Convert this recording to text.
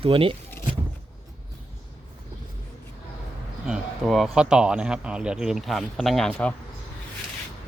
ตัวนี้ ตัวข้อต่อนะครับเหลือลืมถามพนักงานเขา